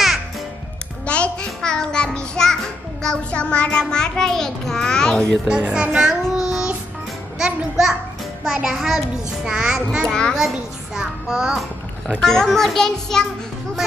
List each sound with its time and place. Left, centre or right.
1.0 s music: left
3.3 s child singing: left
3.9 s a child's voice: centre
5.5 s a child's voice: centre
5.9 s child singing: centre
7.3 s a child's voice: centre
10.0 s a child's voice: centre
10.3 s a child's voice: centre
12.2 s a child's voice: centre